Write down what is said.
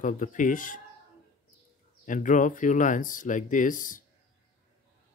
Of the fish and draw few lines like this.